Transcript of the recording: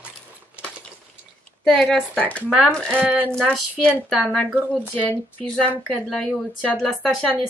Teraz tak, mam na święta, na grudzień piżamkę dla Julcia, dla Stasia nie.